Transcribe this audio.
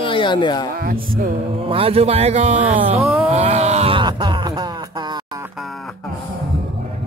Lumayan ya. Masuk. Maju Pak Eko. Masuk.